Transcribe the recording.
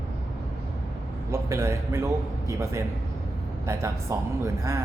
ลดไปเลยไม่รู้กี่เปอร์เซ็นต์ แต่จาก 25,000